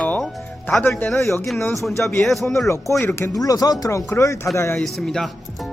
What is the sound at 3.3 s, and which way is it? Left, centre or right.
Speech, left.